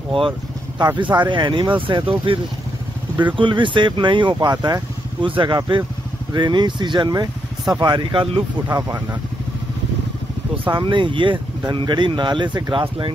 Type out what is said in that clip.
और काफ़ी सारे एनिमल्स हैं, तो फिर बिल्कुल भी सेफ नहीं हो पाता है उस जगह पे रेनी सीजन में सफारी का लुत्फ उठा पाना। तो सामने ये धनगढ़ी नाले से ग्रास लैंड।